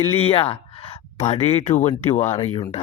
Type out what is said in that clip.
తెలియ పడేటువంటి వారై ఉండాలి.